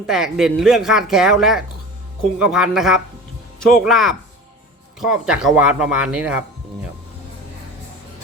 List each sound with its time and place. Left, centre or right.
0.0 s speech: centre